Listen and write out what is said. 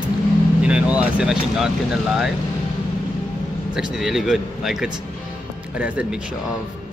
You know, in all honesty, I'm actually not gonna lie. It's actually really good. Like it has that mixture of